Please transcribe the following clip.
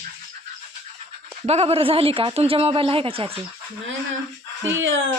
बघा बरं, झाली का? तुमच्या मोबाईल आहे का चार्जिंग? नाही ना ती.